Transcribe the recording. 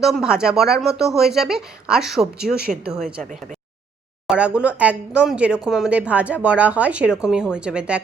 একদম ভাজা বড়ার মতো হয়ে যাবে আর সবজিও সেদ্ধ হয়ে যাবে। বড়াগুলো একদম যেরকম আমাদের ভাজা বড়া হয় সেরকমই হয়ে যাবে।